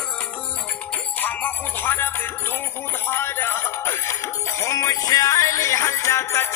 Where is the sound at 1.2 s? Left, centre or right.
Left.